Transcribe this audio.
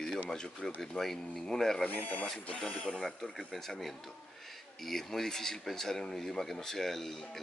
Idioma, yo creo que no hay ninguna herramienta más importante para un actor que el pensamiento. Y es muy difícil pensar en un idioma que no sea el